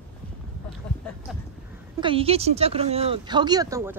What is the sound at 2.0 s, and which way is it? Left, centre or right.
A woman's voice, right.